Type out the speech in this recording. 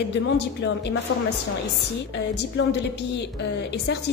De mon diplôme et ma formation ici, diplôme de l'EPI est certifié.